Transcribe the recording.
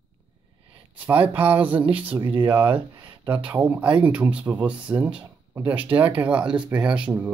Zwei Paare sind nicht so ideal, da Tauben eigentumsbewusst sind und der Stärkere alles beherrschen